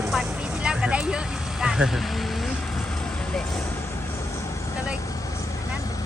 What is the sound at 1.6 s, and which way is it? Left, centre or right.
Speech, centre.